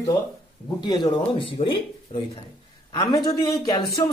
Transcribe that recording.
ଗୋଟିଏ ଜଳ ଅଣୁ ମିଶିକରି ରହିଥାଏ। ଆମେ ଯଦି ଏଇ କ୍ୟାଲସିୟମ